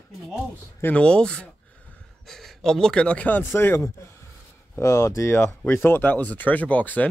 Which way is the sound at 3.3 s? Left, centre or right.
Left.